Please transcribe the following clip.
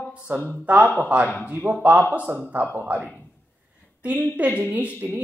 সন্তাপহারিণী, জীব পাপ সন্তাপহারিণী। তিনটে জিনিস তিনি